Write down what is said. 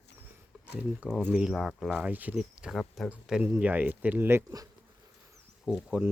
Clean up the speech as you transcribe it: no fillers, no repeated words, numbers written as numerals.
เต็นท์ก็มีหลากหลายชนิดครับทั้งเต็นท์ใหญ่เต็นท์เล็ก ผู้คน